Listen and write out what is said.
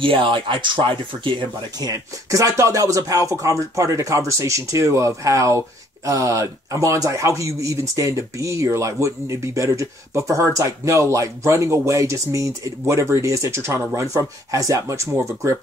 Yeah, like, I tried to forget him, but I can't. Because I thought that was a powerful part of the conversation, too, of how Amon's like, how can you even stand to be here? Like, wouldn't it be better to... But for her, it's like, no, like, running away just means whatever it is that you're trying to run from has that much more of a grip.